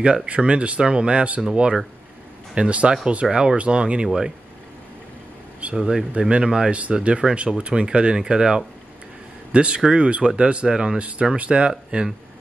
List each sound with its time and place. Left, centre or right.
0.0 s speech: centre
5.8 s speech: centre
6.1 s speech: right